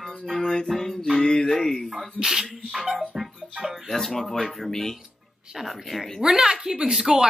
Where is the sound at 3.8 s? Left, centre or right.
Centre.